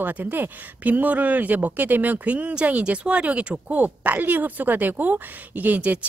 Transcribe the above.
같은데 빗물을 이제 먹게 되면 굉장히 이제 소화력이 좋고 빨리 흡수가 되고 이게 이제.